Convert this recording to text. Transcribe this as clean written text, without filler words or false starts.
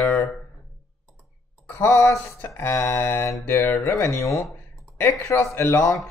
Cost and their revenue across a long